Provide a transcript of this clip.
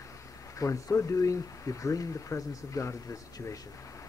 For in so doing, you bring the presence of God into the situation.